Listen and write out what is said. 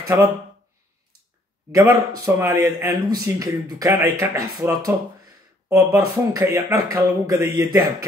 Maktabad gabar Soomaaliyeed aan lagu siin karin dukaan ay ka dhex furato oo barfuunka iyo dharka lagu gaday iyo dahabka.